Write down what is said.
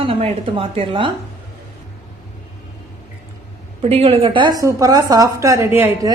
நம்ம எடுத்து மாற்றிடலாம். பிடி கொழுக்கட்டை சூப்பராக சாஃப்டாக ரெடி ஆயிட்டு.